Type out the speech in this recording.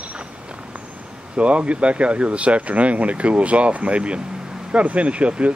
So I'll get back out here this afternoon when it cools off maybe and try to finish up